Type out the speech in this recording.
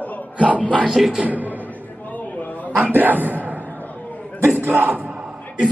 Have magic and death. This club is